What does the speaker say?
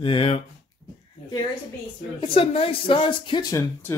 Yeah. There is a basement. It's a nice sized kitchen to